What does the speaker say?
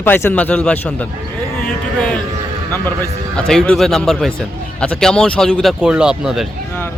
পাইছেন মাজহারুল ভাইয়ের সন্ধান? ইউটিউবে নাম্বার পাইছি। আচ্ছা, ইউটিউবে নাম্বার পাইছেন। আচ্ছা, কেমন সহযোগিতা করলো আপনাদের?